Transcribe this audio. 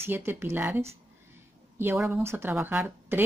7 pilares y ahora vamos a trabajar 3.